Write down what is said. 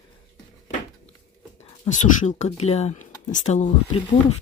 Сушилка для столовых приборов.